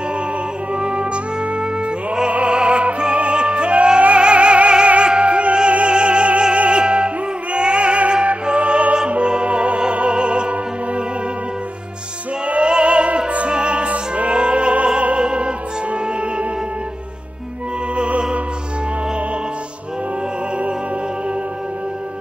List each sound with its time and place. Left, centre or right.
0.7 s music: right
12.4 s music: right
17.9 s music: right